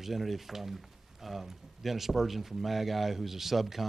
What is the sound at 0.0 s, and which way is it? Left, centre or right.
Speech, centre.